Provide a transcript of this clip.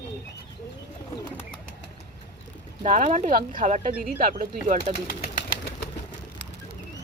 দাঁড়া মান্টু, আগে খাবারটা দিদি, তারপরে তুই জলটা দিবি।